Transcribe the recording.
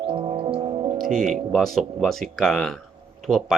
ที่อุบาสกอุบาสิกาทั่วไป